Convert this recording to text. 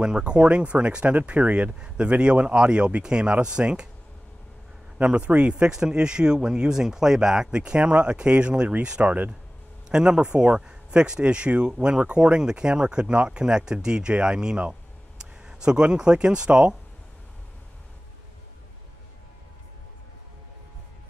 When recording for an extended period, the video and audio became out of sync. Number three, fixed an issue when using playback, the camera occasionally restarted. And number four, fixed issue when recording, the camera could not connect to DJI Mimo. So go ahead and click install.